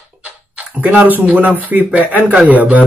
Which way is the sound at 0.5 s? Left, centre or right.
Right.